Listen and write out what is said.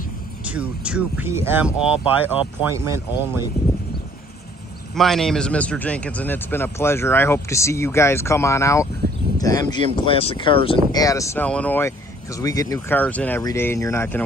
to 2 p.m., all by appointment only. My name is Mr. Jenkins, and it's been a pleasure. I hope to see you guys come on out to MGM Classic Cars in Addison, Illinois, because we get new cars in every day, and you're not going to